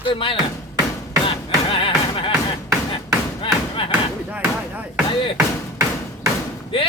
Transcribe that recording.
ขึ้นไม้น่ะ ได้ ได้ได้ได้ ได้ดิ ดิ